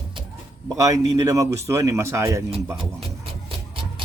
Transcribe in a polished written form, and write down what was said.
Baka hindi nila magustuhan, eh, masayang yung bawang.